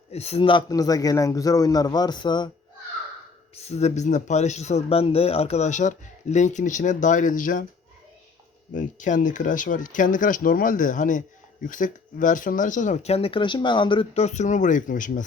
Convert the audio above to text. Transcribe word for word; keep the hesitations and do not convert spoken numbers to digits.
E, Sizin de aklınıza gelen güzel oyunlar varsa siz de bizimle paylaşırsanız ben de arkadaşlar linkin içine dahil edeceğim. Böyle Candy Crush var. Candy Crush normalde hani yüksek versiyonları çalışıyor ama Candy Crush'ın ben Android dört sürümünü buraya yüklemişim mesela.